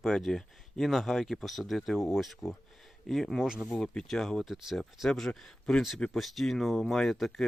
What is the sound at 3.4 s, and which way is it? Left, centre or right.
Speech, centre.